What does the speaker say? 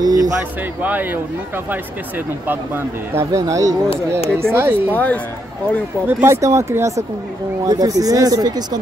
E vai ser igual a eu, nunca vai esquecer de um pau de bandeira. Tá vendo aí? É isso aí. Pais, Paulinho, meu pai tem uma criança com uma deficiência, fica escondendo.